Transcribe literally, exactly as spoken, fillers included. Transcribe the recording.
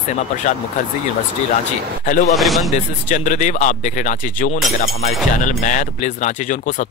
Shyama Prasad Mukherjee University Ranchi. Hello everyone, this is Chandradev, आप देख रहे हैं रांची जोन। अगर आप हमारे चैनल में नए हैं तो प्लीज़ रांची जोन को।